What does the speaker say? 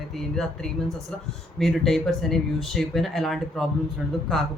అయితే ఏం లేదు. ఆ 3 మంత్స్ అసలు మీరు డైపర్స్ అనేవి యూజ్ చేయకపోయినా ఎలాంటి ప్రాబ్లమ్స్ ఉండదు.